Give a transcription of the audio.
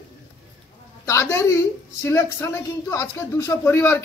তাদেরই সিলেকশনে কিন্তু আজকে 200 পরিবার।